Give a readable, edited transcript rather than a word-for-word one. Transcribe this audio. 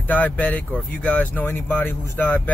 Diabetic, or if you guys know anybody who's diabetic.